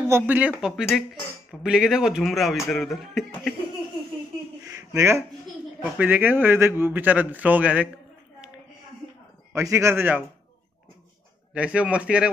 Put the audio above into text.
पप्पी ले, पप्पी देख, पप्पी लेके देखो झूम रहा इधर उधर। देखा पप्पी देखे, देख बेचारा सो गया। देख ऐसे करते जाओ, जैसे वो मस्ती करे।